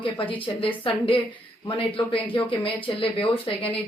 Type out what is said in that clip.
કે પછી છેલ્લે સન્ડે મને એટલો પેન થયો કે મેં છેલ્લે બેહોશ થઈ ગઈ. અને.